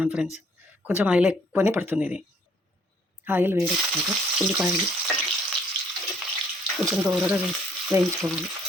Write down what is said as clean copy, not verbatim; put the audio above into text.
Friends. కొంచెం oil ఎక్కువనే పడుతుంది ఇది. ఆయిల్ వేడెక్కాక ఉల్లిపాయలు కొంచెం దూరగా వేయించుకోవాలి.